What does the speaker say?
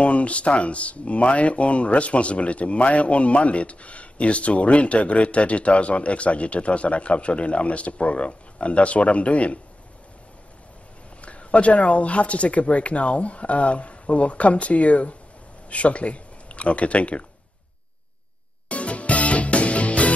Own stance, my own responsibility, my own mandate is to reintegrate 30,000 ex-agitators that are captured in the amnesty program. And that's what I'm doing. Well, General, we'll have to take a break now. We will come to you shortly. Okay, thank you.